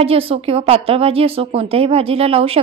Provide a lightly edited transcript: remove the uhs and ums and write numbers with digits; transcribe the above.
भाजी असो किंवा पातळ भाजी असो, कोणत्याही भाजीला लावू शकता.